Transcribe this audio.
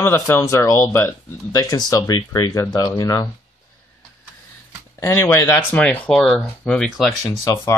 Some of the films are old, but they can still be pretty good though, you know? Anyway, that's my horror movie collection so far.